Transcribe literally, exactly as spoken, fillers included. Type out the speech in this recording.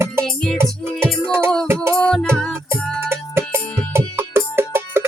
ভেঙেছে মোহন আঘাতে।